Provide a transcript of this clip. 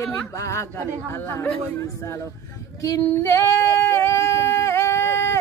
Mi baagal ala mami salo kinde.